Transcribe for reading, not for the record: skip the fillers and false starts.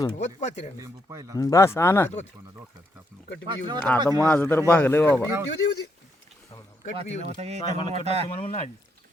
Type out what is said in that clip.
बस आणा. आता माझं तर भागलंय बाबा.